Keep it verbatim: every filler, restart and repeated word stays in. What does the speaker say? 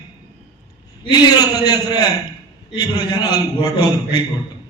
ಇಲ್ಲಿರೋ ಸದಸ್ಯರೇ ಇಬ್ರು ಜನ ಅಲ್ಲಿ ಹೊರಟೋದ್ರು ಕೈ ಕೊಟ್ಟು.